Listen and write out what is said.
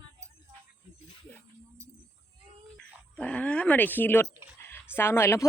ป๊าด มาได้ขี่รถสาวน้อยลำเพลิน